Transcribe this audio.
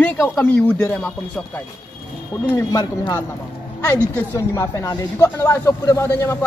Min ka mi wuddere ma ko mi sokkay. Ko ɗum mi mari ko mi haalna ma. Ay ɗi question ji ma fenandeji. Goɗɗo no waawi sokkude ma o daña ma ko.